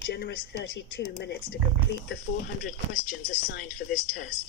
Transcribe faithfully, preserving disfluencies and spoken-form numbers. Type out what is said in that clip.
Generous thirty-two minutes to complete the four hundred questions assigned for this test.